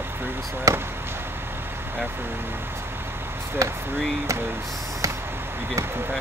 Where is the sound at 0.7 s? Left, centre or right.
Right.